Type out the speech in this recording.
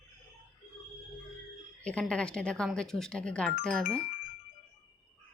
এখানটা কাজটা দেখো, আমাকে চুঁচটাকে গাড়তে হবে।